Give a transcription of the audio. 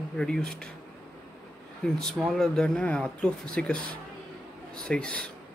Reduced, smaller than Athrofaxis size.